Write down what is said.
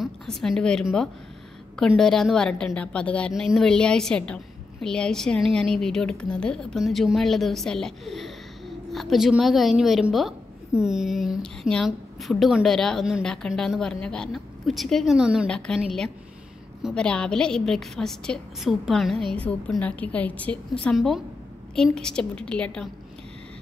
Husband വരുമ്പോൾ കൊണ്ടുവരാമെന്ന് പറഞ്ഞിട്ടുണ്ട്. അപ്പോൾ അത് കാരണം ഇന്ന് വെള്ളിയാഴ്ച കേട്ടോ, വെള്ളിയാഴ്ചയാണ് ഞാൻ ഈ വീഡിയോ എടുക്കുന്നത്. അപ്പോൾ ഇന്ന് ജുമ ഉള്ള ദിവസമല്ലേ. അപ്പോൾ ജുമ കഴിഞ്ഞ് വരുമ്പോൾ ഞാൻ ഫുഡ് കൊണ്ടുവരാം, ഒന്നും ഉണ്ടാക്കണ്ടെന്ന് പറഞ്ഞ കാരണം ഉച്ചക്കേക്കൊന്നും ഒന്നും ഉണ്ടാക്കാനില്ല. അപ്പോൾ രാവിലെ ഈ ബ്രേക്ക്ഫാസ്റ്റ് സൂപ്പാണ്. ഈ സൂപ്പ് ഉണ്ടാക്കി കഴിച്ച് സംഭവം എനിക്കിഷ്ടപ്പെട്ടിട്ടില്ല കേട്ടോ.